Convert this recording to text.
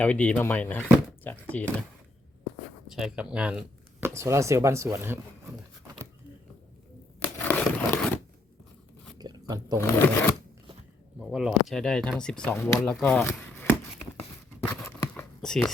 LED มาใหม่นะครับ จากจีนนะ ใช้กับงานโซลาร์เซลล์บ้านสวนนะครับ แกะก่อนตรงหมดเลย บอกว่าหลอดใช้ได้ทั้ง 12 โวลต์แล้วก็